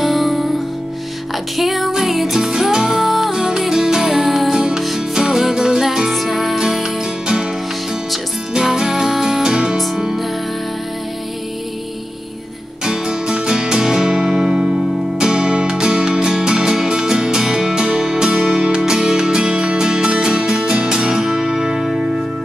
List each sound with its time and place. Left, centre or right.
0.0 s music: centre
1.6 s music: centre
2.4 s music: centre
8.5 s music: centre
12.8 s music: centre